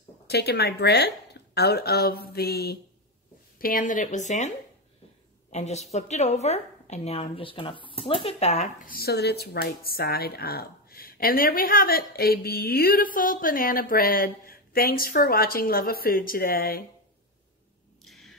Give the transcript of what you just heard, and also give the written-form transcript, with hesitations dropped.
Taking my bread out of the pan that it was in and just flipped it over, and now I'm just going to flip it back so that it's right side up. And there we have it, a beautiful banana bread. Thanks for watching Love of Food today.